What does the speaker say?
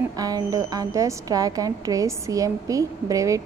And others track and trace CMP brevet.